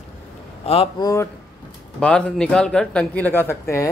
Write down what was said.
आप बाहर से निकाल कर टंकी लगा सकते हैं।